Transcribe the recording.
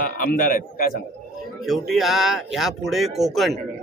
आमदार आहेत, काय सांगा? शेवटी ह्या पुढे कोकण.